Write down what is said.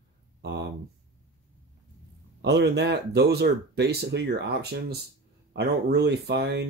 Other than that, those are basically your options. I don't really find